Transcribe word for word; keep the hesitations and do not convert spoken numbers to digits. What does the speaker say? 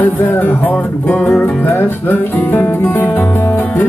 That hard work, that's the key.